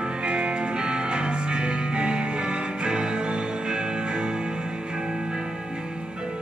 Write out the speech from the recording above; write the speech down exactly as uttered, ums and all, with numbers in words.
Casting you are down.